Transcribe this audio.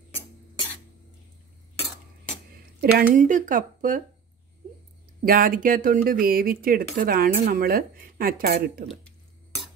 2 cup ജാതിക്കാത്തൊണ്ട് വേവിച്ചെടുത്തതാണ് നമ്മൾ അച്ചാറിട്ടത്.